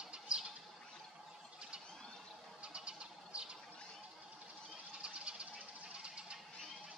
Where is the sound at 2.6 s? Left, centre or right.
Right.